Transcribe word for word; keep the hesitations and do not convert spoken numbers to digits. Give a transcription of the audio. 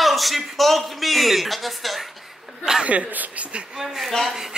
She poked me! I got stabbed. Stop.